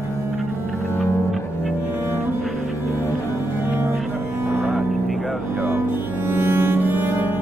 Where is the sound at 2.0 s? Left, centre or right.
Right.